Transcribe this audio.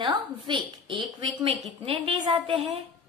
A week. एक week में कितने डेज आते हैं?